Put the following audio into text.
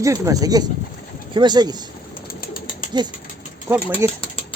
Gir kümese gir. Kümese gir. Gir. Korkma gir.